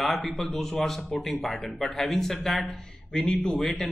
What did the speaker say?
Are people those who are supporting Biden. But having said that, we need to wait and